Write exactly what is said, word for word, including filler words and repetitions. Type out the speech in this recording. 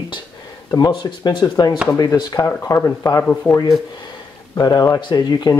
The most expensive thing is gonna be this carbon fiber for you. But uh, like I said, you can